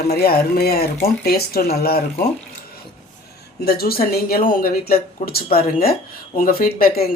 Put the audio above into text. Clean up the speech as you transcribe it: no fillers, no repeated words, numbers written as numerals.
மாதிரி அருமையாக இருக்கும், டேஸ்ட்டும் நல்லாயிருக்கும். இந்த ஜூஸை நீங்களும் உங்கள் வீட்டில் குடிச்சு பாருங்கள். உங்கள் ஃபீட்பேக்கை.